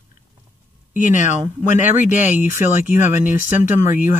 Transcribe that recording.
You know, when every day you feel like you have a new symptom or you